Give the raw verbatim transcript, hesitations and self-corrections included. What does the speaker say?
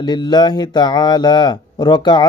লিল্লাহি তাআলা। রকাআ।